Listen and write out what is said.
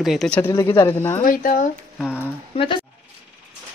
गए तो छतरी लेके जा रहे थे ना? वही तो। हाँ। मैं तो।